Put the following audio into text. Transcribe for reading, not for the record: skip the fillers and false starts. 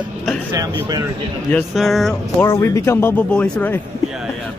Sam, you better get. Yes, sir. Or we become bubble boys, right? Yeah.